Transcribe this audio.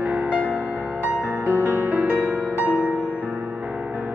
(no speech)